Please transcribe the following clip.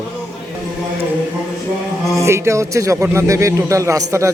এইটা হচ্ছে জগন্নাথ দেবের টোটাল রাস্তাটা।